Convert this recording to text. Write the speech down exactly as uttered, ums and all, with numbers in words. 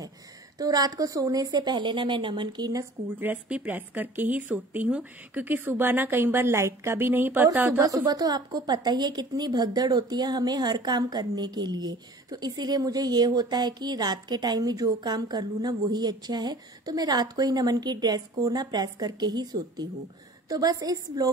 तो रात को सोने से पहले ना मैं नमन की ना स्कूल ड्रेस भी प्रेस करके ही सोती हूँ, क्योंकि सुबह ना कई बार लाइट का भी नहीं पता होता। सुबह सुबह तो आपको पता ही है कितनी भगदड़ होती है हमें हर काम करने के लिए, तो इसीलिए मुझे ये होता है कि रात के टाइम ही जो काम कर लूँ ना वही अच्छा है। तो मैं रात को ही नमन की ड्रेस को ना प्रेस करके ही सोती हूँ। तो बस इस व्लॉग।